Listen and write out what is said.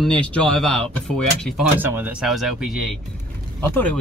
On this drive out before we actually find someone that sells LPG. I thought it was.